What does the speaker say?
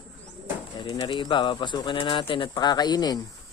Eri na rin iba, papasukin na natin at pakakainin.